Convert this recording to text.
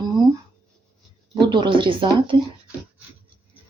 Тому буду розрізати.